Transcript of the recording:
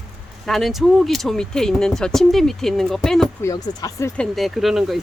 나는 저기 저 밑에 있는 저 침대 밑에 있는 거 빼놓고 여기서 잤을 텐데 그러는 거.